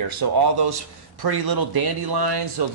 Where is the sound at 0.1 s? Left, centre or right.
Right.